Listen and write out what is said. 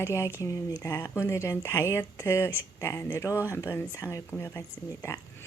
마리아 김입니다. 오늘은 다이어트 식단으로 한번 상을 꾸며봤습니다.